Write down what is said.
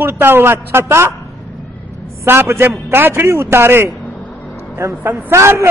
ઉડતા હોવા છતાં સાપ જેમ કાચડી ઉતારે એમ સંસારનો.